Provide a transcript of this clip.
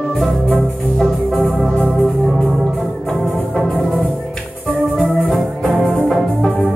(no speech)